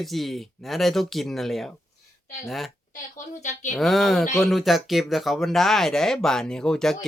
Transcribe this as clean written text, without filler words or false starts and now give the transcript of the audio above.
FC นะ ได้เท่ากินนั่นแหล้วนะ แต่คนฮู้จักเก็บ เออ คนฮู้จักเก็บแล้วเขามันได้เด้ บาดนี้เขาฮู้จักเก